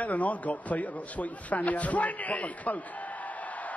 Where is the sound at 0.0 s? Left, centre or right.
Left.